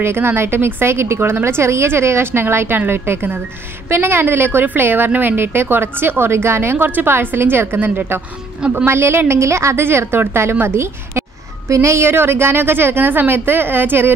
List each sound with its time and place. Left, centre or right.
0.0 s a woman's voice: right
8.5 s a woman's voice: centre
8.8 s a woman's voice: right